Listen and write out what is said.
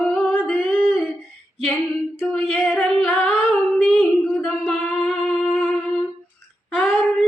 போது என் துயரெல்லாம் நீங்குதம்மா. அருள்.